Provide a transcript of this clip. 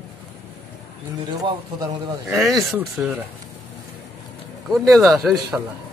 এই ছুটছে ওরা। কোন নিয়ে যাস এই শালা।